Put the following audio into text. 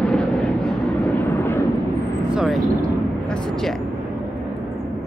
Sorry, that's a jet.